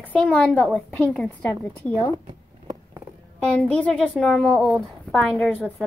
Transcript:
Same one, but with pink instead of the teal. And these are just normal old binders with the